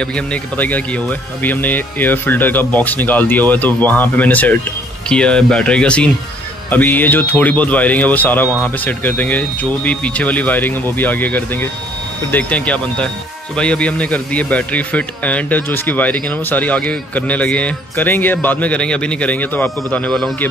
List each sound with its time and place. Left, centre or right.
0.0 s speech: centre